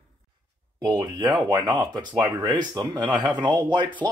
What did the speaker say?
Well, yeah, why not? That's why we raised them, and I have an all-white flock.